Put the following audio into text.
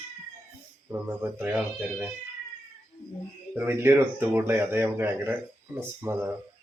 വന്നപ്പോ എത്രയോ ആൾക്കാരുടെ ഒരു വലിയൊരു ഒത്തുകൂടലായി. അതേ നമുക്ക് ഭയങ്കര സമാധാനം.